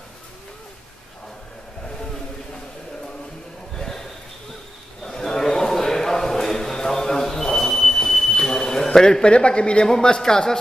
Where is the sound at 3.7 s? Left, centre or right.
Centre.